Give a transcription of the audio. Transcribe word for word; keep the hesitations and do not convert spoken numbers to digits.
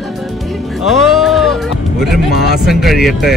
ഓ, ഒരു മാസം കഴിയട്ടെ.